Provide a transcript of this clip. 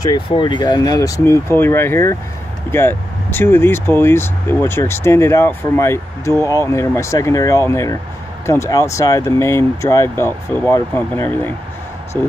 Straightforward. You got another smooth pulley right here. You got two of these pulleys which are extended out for my dual alternator, my secondary alternator. Comes outside the main drive belt for the water pump and everything. So